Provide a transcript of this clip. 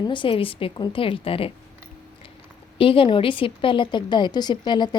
ಸೇವಿಸಬೇಕು ಅಂತ ಹೇಳ್ತಾರೆ. ಈಗ ನೋಡಿ, ಸಿಪ್ಪೆ ಎಲ್ಲ ತೆಗೆದಾಯಿತು. ಸಿಪ್ಪೆ ಎಲ್ಲ.